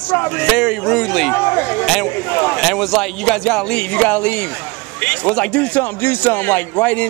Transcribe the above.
Very rudely, and was like, you guys gotta leave, you gotta leave. Was like, do something, do something, like right in.